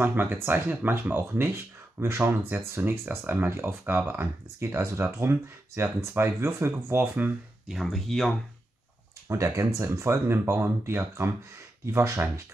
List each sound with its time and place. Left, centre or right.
0.0 s speech: right
7.6 s speech: centre
9.3 s speech: right